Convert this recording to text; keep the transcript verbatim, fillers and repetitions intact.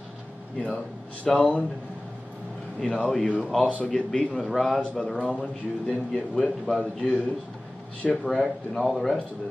You know, stoned. You know, you also get beaten with rods by the Romans. You then get whipped by the Jews, shipwrecked, and all the rest of this.